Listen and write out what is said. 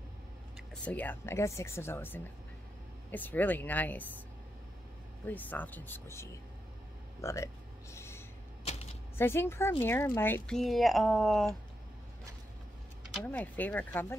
So yeah, I got 6 of those, and it's really nice. Really soft and squishy. Love it. So I think Premier might be one of my favorite companies.